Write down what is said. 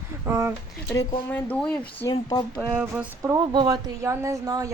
Рекомендую всім спробувати. Я не знаю.